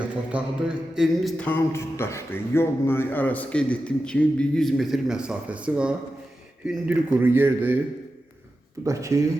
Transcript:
Otağıdır. Evimiz tam cütdaşdır. Yolla arası qeyd etdiyim kimi bir 100 metr məsafəsi var. Hündür quru yerdir. Bu da ki.